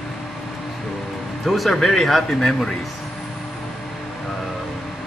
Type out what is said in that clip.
So those are very happy memories.